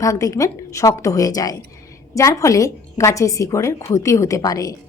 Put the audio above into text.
ভাগ দেখবেন শক্ত হয়ে যায়, যার ফলে গাছের শিকড়ের ক্ষতি হতে পারে।